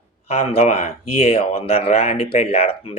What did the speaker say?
అందమా? ఏముందనరా అని పెళ్ళాడుతుంది.